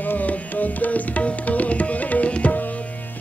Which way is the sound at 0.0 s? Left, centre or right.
Left.